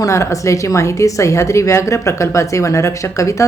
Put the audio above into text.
होणार असल्याची माहिती सह्याद्री व्याघ्र प्रकल्पाचे वनरक्षक कविता.